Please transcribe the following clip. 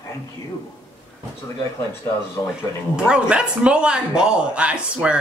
Thank you. So the guy claims Stiles is only threatening. Bro, that's Molag Bal, I swear.